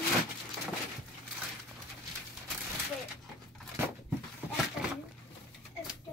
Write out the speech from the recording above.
Wait.